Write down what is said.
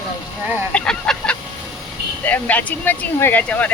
হ্যাঁ, matching matching হয়ে গেছে আমাদের।